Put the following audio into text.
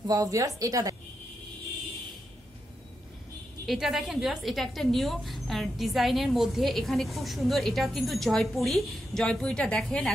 Wow viewers, এটা দেখেন viewers, এটা একটা নিউ ডিজাইনের মধ্যে, এখানে খুব সুন্দর, এটা কিন্তু জয়পুরি, জয়পুরিটা দেখেন।